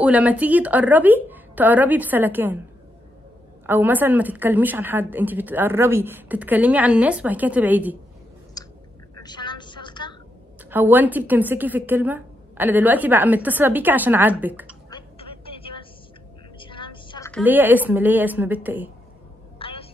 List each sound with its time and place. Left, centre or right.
0.0 s a woman's voice: centre
3.6 s a woman's voice: centre
8.6 s a sound: centre
9.2 s vehicle: centre
10.7 s a woman's voice: centre
14.9 s vehicle: centre
16.5 s a sound: centre
17.3 s a woman's voice: centre
19.6 s a sound: centre